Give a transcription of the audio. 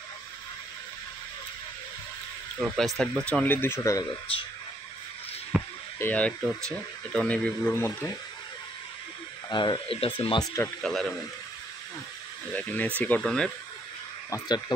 Price থাকবে হচ্ছে only 200 টাকা যাচ্ছে। এই আরেকটা হচ্ছে, এটাও নেভি ব্লুর মধ্যে, আর এটা হচ্ছে মাস্টার্ড কালারের মধ্যে। দেখেন এসি কটনের মাস্টার্ড।